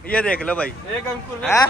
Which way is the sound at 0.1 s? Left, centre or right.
Centre.